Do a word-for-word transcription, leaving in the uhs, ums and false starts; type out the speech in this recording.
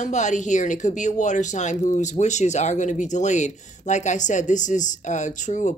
Somebody here, and it could be a water sign, whose wishes are gonna be delayed. Like I said, this is uh, true.